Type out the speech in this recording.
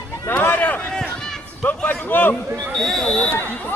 Na área! Vamos, faz o gol!